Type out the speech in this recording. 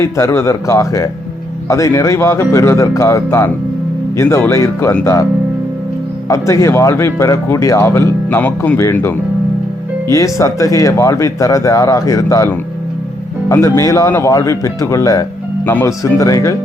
தருவதற்காக, அதை நிறைவாக பெறுவதற்காகத்தான் இந்த உலகிற்கு வந்தார். அத்தகைய வாழ்வை பெறக்கூடிய ஆவல் நமக்கும் வேண்டும். இயேசு அத்தகைய வாழ்வை தர தயாராக இருந்தாலும் அந்த மேலான வாழ்வை பெற்றுக்கொள்ள நமது சிந்தனைகள்.